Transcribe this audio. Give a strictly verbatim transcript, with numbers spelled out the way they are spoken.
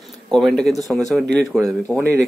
কমেন্টটা কিন্তু সঙ্গে সঙ্গে ডিলিট করে দেবে, কখনোই।